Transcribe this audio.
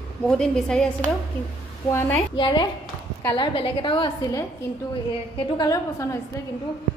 বহুত দিন বিচাৰি আছিলোঁ, পোৱা নাই। ইয়াৰে কালাৰ বেলেগ এটাও আছিলে, কিন্তু সেইটো কালাৰ পচন্দ হৈছিলে, কিন্তু।